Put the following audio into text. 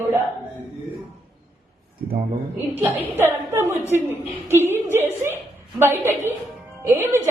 కూడా ఇట్లా ఇంత రక్తం వచ్చింది. క్లీన్ చేసి బయటకి ఏమి.